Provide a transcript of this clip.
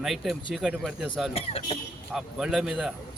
Night time చీకటి పడితే చాలు ఆ బళ్ళ మీద.